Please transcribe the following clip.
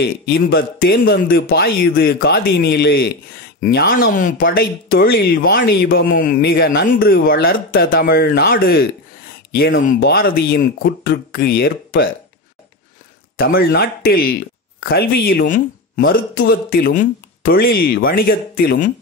இன்பத்தேன் வந்து பாயுது காதினிலே, ஞானம் படைத்தொழில் வாணிபமும் மிக நன்று வளர்த்த தமிழ்நாடு எனும் பாரதியின் கூற்றுக்கு ஏற்ப தமிழ்நாட்டில் கல்வியிலும் மருத்துவத்திலும் தொழில் வணிகத்திலும்.